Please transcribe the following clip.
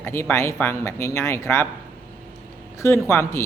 อธิบายให้ฟังแบบง่ายๆครับ คลื่นความถี่